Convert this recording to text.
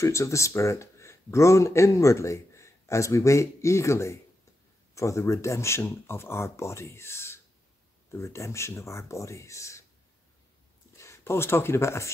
Fruits of the Spirit groan inwardly as we wait eagerly for the redemption of our bodies. The redemption of our bodies. Paul's talking about a